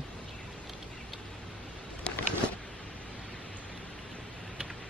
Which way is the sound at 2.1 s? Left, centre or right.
Left.